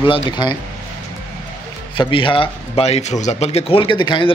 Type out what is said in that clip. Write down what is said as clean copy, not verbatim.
दिखाएं, फबीहा बाई फ़िरोज़ा, बल्कि खोल के दिखाएं।